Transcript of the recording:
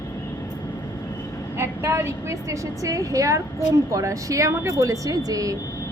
একটা রিকোয়েস্ট এসেছে হেয়ার কোম করা। সে আমাকে বলেছে যে